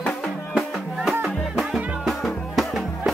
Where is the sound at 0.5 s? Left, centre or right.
Centre.